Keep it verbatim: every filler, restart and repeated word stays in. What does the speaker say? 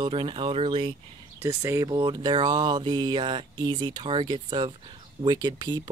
Children, elderly, disabled, they're all the uh, easy targets of wicked people.